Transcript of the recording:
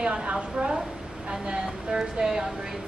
On algebra, and then Thursday on grade